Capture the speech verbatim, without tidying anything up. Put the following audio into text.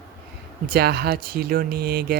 যাহা ছিল নিয়ে।